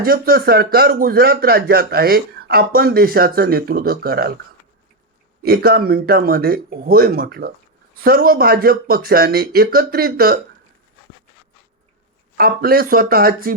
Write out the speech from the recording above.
भाजपचं सरकार गुजरात राज्यात आहे, आपण देशाचं नेतृत्व कराल का? एका मिनिटामध्ये होय म्हटलं. सर्व भाजप पक्षाने एकत्रित आपले स्वतःची.